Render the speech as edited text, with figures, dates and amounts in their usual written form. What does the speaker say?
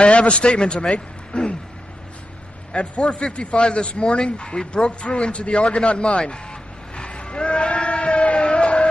I have a statement to make. At 4:55 this morning, we broke through into the Argonaut mine.